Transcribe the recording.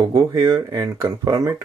Go here and confirm it.